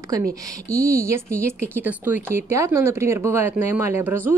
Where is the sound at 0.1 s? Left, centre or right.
Centre.